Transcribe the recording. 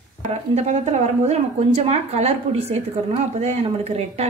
இந்த பதத்தில் வரும்போது நம்ம கொஞ்சமாக கலர் பொடி சேர்த்துக்கிறணும். அப்போ தான் நம்மளுக்கு ரெட்டாக.